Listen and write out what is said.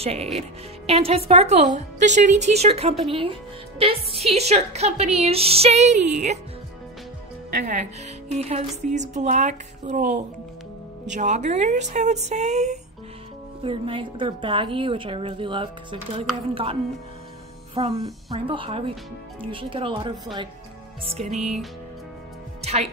Shade. Anti-Sparkle, the shady t-shirt company. This t-shirt company is shady. Okay, he has these black little joggers, I would say. They're nice, they're baggy, which I really love because I feel like we haven't gotten from Rainbow High. We usually get a lot of like skinny, tight.